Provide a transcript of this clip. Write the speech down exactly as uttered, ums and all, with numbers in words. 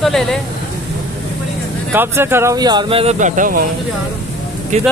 तो ले ले। कब से खड़ा हूँ यार, मैं इधर बैठा हुआ हूँ। किधर?